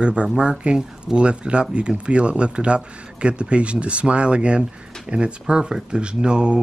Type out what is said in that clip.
Rid of our marking, lift it up. You can feel it lifted up. Get the patient to smile again, and it's perfect. There's no